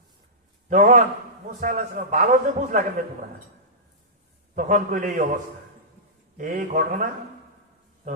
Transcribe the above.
তখন মুসা আলাইহিস সালাম ভালো যে বুঝলা কেমনে তোমরা? তখন কইলে এই অবস্থা, এই ঘটনা।